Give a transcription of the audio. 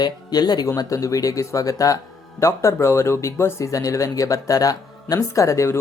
ಎಲ್ಲರಿಗೂ ಮತ್ತೊಂದು ವಿಡಿಯೋಗೆ ಸ್ವಾಗತ. ಡಾಕ್ಟರ್ ಬ್ರೋ ಅವರು big boss season 11ಗೆ ಬರ್ತಾರಾ? ನಮಸ್ಕಾರ ದೇವರು.